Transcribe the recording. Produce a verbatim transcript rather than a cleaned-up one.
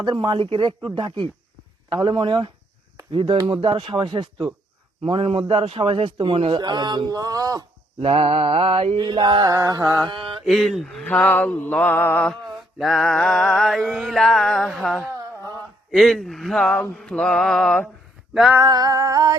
তাদের মালিকের একটু ডাকি, তাহলে মনে হয় হৃদয়ের মধ্যে আরো সাবাস আসতো, মনের মধ্যে আরো সাবাস আসতো মনে হয়। লা ইলাহা ইল্লাল্লাহ, লা ইলাহা ইল্লাল্লাহ, লা।